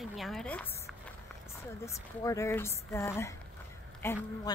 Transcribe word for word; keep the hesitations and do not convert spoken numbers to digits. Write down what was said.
Linhares. So this borders the N one.